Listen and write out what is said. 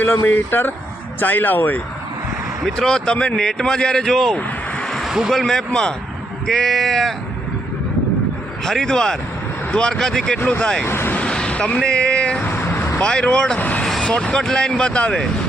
Kilometre ચાલ્યા હોય. મિત્રો, તમે નેટમાં જ્યારે જુઓ, ગૂગલ મેપમાં કે હરિદ્વાર દ્વારકાથી કેટલું થાય, તમને એ by road shortcut line બતાવે.